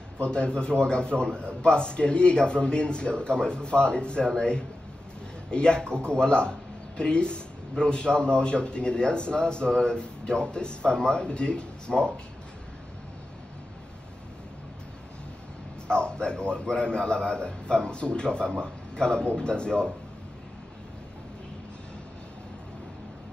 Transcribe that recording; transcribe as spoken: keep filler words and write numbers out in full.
Fått en förfrågan från Baskeliga från Vinslöv, kan man ju för fan inte säga nej. Jack och Cola. Pris, brorsan har köpt ingredienserna, så gratis, femma i betyg, smak. Ja, det går, går hem i alla väder. Fem, solklar femma. Kallar på potential.